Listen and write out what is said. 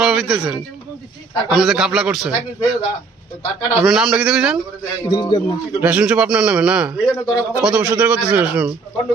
হইতেছেন? আপনি যে ঘাপলা করছেন, আপনার নামটা কি দেখেছেন? দিলীপ দেবনাথ। রেশন শপ আপনার নামে না? কত বছর ধরে করতেছেন রেশন?